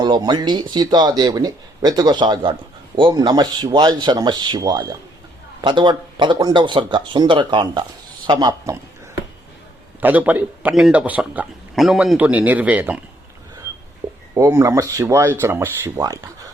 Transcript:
మళ్ళీ సీతాదేవిని వెతుకసాగాడు. ఓం నమ శివాయ నమ శివాయ. 11వ సర్గ సుందరకాండ సమాప్తం. తదుపరి 12వ సర్గ హనుమంతుని నిర్వేదం. ఓం నమ శివాయ నమ శివాయ.